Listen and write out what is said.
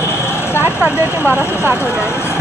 60 कर देती हूँ, 1260 हो जाएगा।